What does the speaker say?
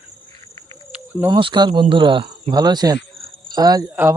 নমস্কার বন্ধুরা, ভালো আছেন? আজ আবার।